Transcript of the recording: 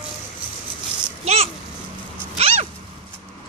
Yeah. Ah!